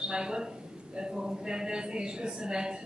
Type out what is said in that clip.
Fogunk rendezni, és köszönet.